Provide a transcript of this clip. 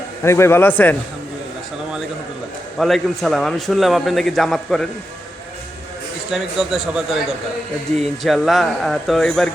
মানিক ভাই ভালো আছেন? আলহামদুলিল্লাহ। আসসালামু আলাইকুম রহমতুল্লাহ। ওয়ালাইকুম সালাম। আমি শুনলাম আপনি নাকি জামাত করেন। ইসলামিক দল সবার করাই দরকার। জি ইনশাআল্লাহ। তো এবার।